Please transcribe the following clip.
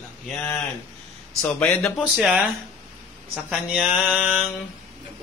Yan. So, bayad na po siya sa kanyang.